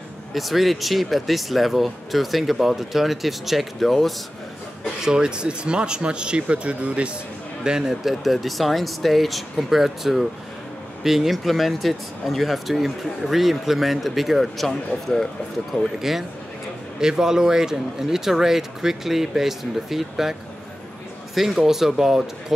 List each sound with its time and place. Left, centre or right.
0.3 s speech: centre
5.0 s speech: centre
7.6 s speech: centre
16.0 s speech: centre
21.4 s speech: centre